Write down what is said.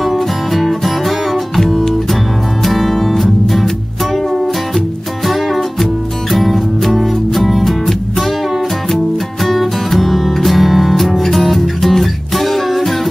(no speech)